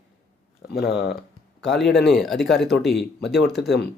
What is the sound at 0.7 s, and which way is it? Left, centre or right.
Speech, left.